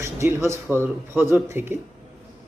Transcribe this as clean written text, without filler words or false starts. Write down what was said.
জিলহজ ফজর থেকে।